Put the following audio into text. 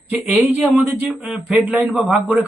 যে এই যে আমাদের যে ফেড লাইন বা ভাগ্যরেখা।